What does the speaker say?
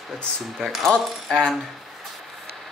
Let's zoom back out and.